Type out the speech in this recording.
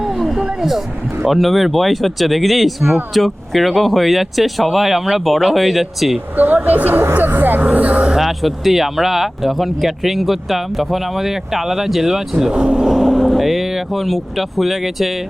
তুলে নিল। অর্ণবের বয়স হচ্ছে, দেখেছিস মুখ চোখ কিরকম হয়ে যাচ্ছে, সবাই আমরা বড় হয়ে যাচ্ছি। তোর বেশি মুখ চোখ দেখ। হ্যাঁ সত্যি, আমরা যখন ক্যাটারিং করতাম তখন আমাদের একটা আলাদা জেলবা ছিল। এই এখন মুখটা ফুলে গেছে।